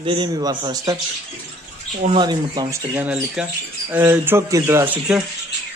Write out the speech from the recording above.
Dediğim gibi arkadaşlar, onlar yumurtlamıştır genellikle. Çok girdiler çünkü.